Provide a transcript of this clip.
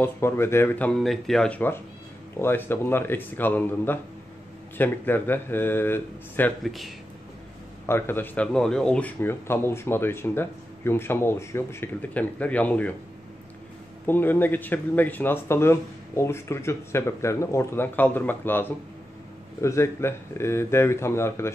Fosfor ve D vitaminine ihtiyacı var. Dolayısıyla bunlar eksik alındığında kemiklerde sertlik arkadaşlar ne oluyor? Oluşmuyor. Tam oluşmadığı için de yumuşama oluşuyor. Bu şekilde kemikler yamuluyor. Bunun önüne geçebilmek için hastalığın oluşturucu sebeplerini ortadan kaldırmak lazım. Özellikle D vitamini arkadaşlar.